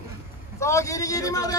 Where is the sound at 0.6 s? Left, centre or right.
Centre.